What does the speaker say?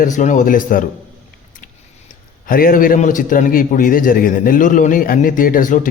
థియేటర్స్లోనే వదిలేస్తారు. హరిహర వీరమల్లు చిత్రానికి ఇప్పుడు ఇదే జరిగింది. నెల్లూరులోని అన్ని థియేటర్స్లో.